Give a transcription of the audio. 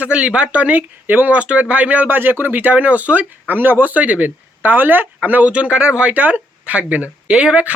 সাথে liver tonic এবং অস্টোবেট ভাইমিনাল বা যে কোনো ভিটামিনের ওষুধ আপনি অবশ্যই দেবেন, তাহলে আপনার ওজন কাটার ভয়টা আর থাকবে না। এইভাবে।